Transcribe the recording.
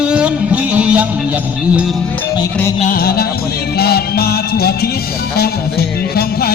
นที่ยังยั่งยืน ไม่เกรงหน้าไหน กลับมาทั่วทิศของถิ่นของไทย